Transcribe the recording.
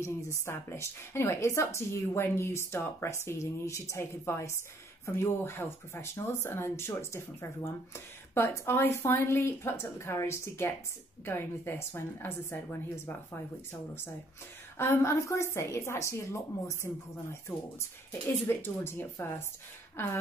Is established. Anyway, it's up to you when you start breastfeeding. You should take advice from your health professionals, and I'm sure it's different for everyone. But I finally plucked up the courage to get going with this when, as I said, when he was about 5 weeks old or so. And I've got to say, it's actually a lot more simple than I thought. It is a bit daunting at first.